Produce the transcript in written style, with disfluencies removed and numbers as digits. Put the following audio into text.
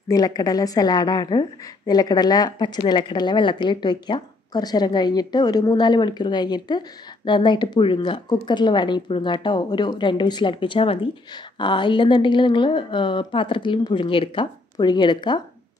നിലക്കടല സലാഡാണ്. പച്ച നിലക്കടല വെള്ളത്തിലിട്ട് വയ്ക്കുക. കുറച്ച് നേരം കഴിഞ്ഞിട്ട് ഒരു 3-4 മണിക്കൂർ കഴിഞ്ഞിട്ട് നന്നായിട്ട് പുഴുങ്ങുക. കുക്കറിൽ വേണമെങ്കിൽ പുഴുങ്ങാം കേട്ടോ. ഒരു 2 വിസിലടുപ്പിച്ചാൽ മതി. ഇല്ലെന്നുണ്ടെങ്കിൽ നിങ്ങൾ പാത്രത്തിലും പുഴുങ്ങിയെടുക്കുക.